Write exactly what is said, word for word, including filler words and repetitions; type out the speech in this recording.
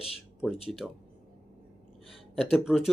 পরিচিত। এতে প্রচুর।